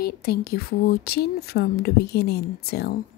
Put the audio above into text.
Thank you for watching from the beginning till